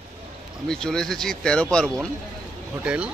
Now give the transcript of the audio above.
আমি চলে এসেছি 13 পার্বণ হোটেল।